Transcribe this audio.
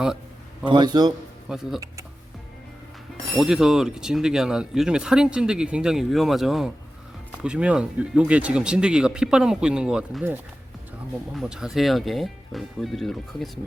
가만히 있어. 가만있어. 어디서 이렇게 진드기 하나, 요즘에 살인 진드기 굉장히 위험하죠. 보시면 요게 지금 진드기가 피 빨아먹고 있는 것 같은데, 자, 한번 자세하게 저희가 보여드리도록 하겠습니다.